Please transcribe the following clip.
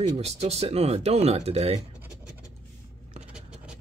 We're still sitting on a donut today.